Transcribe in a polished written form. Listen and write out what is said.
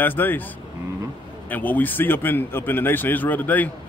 Last days. And what we see up in the nation of Israel today,